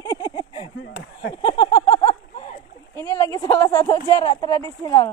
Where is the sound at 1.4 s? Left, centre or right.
Centre.